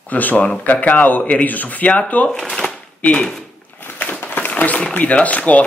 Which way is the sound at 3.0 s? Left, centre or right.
Left.